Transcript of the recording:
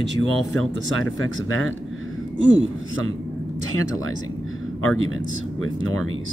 You all felt the side effects of that? Ooh, some tantalizing arguments with normies.